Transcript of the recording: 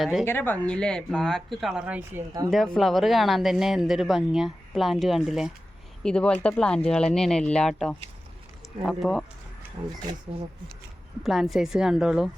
ഭയങ്കര ഭംഗിയില്ലേ, ബ്ലാക്ക് കളറായിട്ട്. എന്താ ഇതിന്റെ ഫ്ലവർ കാണാൻ തന്നെ എന്തൊരു ഭംഗിയാ. പ്ലാന്റ് കണ്ടില്ലേ, ഇതുപോലത്തെ പ്ലാന്റുകൾ തന്നെയാണ് എല്ലാ കേട്ടോ. അപ്പോൾ പ്ലാന്റ് സൈസ് കണ്ടോളൂ.